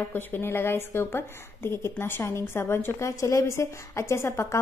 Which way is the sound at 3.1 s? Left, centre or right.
Left.